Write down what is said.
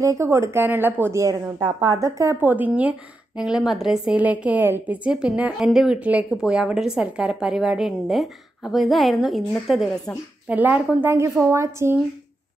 കൊടുക്കാനുള്ള പൊതിയായിരുന്നു കേട്ടോ. അപ്പോൾ അതൊക്കെ പൊതിഞ്ഞ് ഞങ്ങൾ മദ്രസയിലേക്ക് ഏൽപ്പിച്ച് പിന്നെ എന്റെ വീട്ടിലേക്ക് പോയി. അവിടെ ഒരു സൽക്കാര പരിപാടി ഉണ്ട്. അപ്പോൾ ഇതായിരുന്നു ഇന്നത്തെ ദിവസം. എല്ലാവർക്കും thank you for watching.